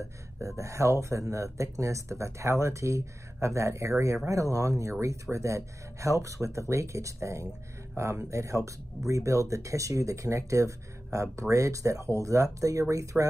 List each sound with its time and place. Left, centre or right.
0.6 s speech: right